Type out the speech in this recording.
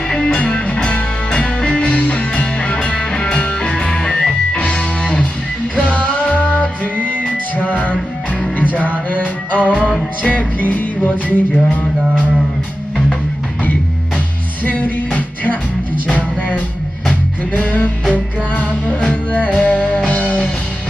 가득 찬 이 잔은 언제 비워지려나. 입술이 닿기 전엔 두 눈도 감을래.